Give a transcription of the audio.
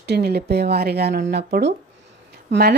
నిలిపేవారిగానున్నప్పుడు మన.